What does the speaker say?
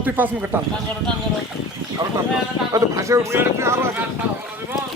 তুই পাঁচ মুখে টান, আরো টান, হয়তো ভাসে উঠছে, তুই আরো আগে।